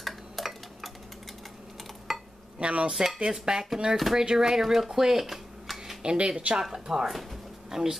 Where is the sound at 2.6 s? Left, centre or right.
Right.